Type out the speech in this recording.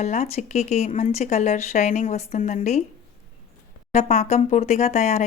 వల్ల చిక్కీకి మంచి colour shining వస్తుందండి. ఇక్కడ పాకం పూర్తిగా తయారై.